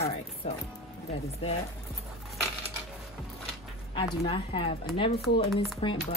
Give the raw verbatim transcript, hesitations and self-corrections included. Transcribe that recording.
All right, so that is that. I do not have a Neverfull in this print, but